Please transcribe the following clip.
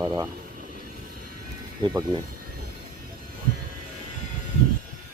हे बघणे.